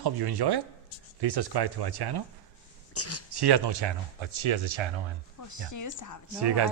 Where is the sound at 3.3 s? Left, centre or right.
Right.